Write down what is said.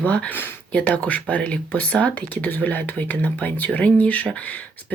Є також перелік посад, які дозволяють вийти на пенсію раніше.